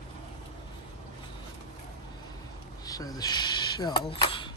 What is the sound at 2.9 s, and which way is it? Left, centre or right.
Speech, centre.